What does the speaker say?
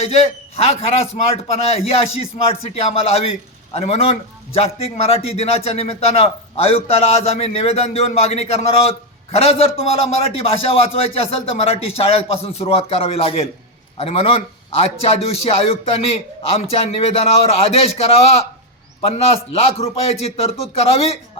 पाहिजे. हा खरा स्मार्टपणा आहे. ही अशी स्मार्ट सिटी आम्हाला हवी. आणि म्हणून जागतिक मराठी दिनाच्या निमित्तानं आयुक्ताला आज आम्ही निवेदन देऊन मागणी करणार आहोत. खरं जर तुम्हाला मराठी भाषा वाचवायची असेल तर मराठी शाळेपासून सुरुवात करावी लागेल. आणि म्हणून आजच्या दिवशी आयुक्तांनी आमच्या निवेदनावर आदेश करावा, 50 लाख रुपयाची तरतूद करावी.